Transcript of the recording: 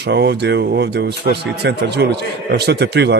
Ovdje u Sportski centar Đulić, što te privlači?